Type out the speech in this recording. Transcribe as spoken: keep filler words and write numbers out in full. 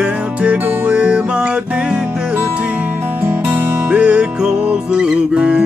Can't take away my dignity, because the great.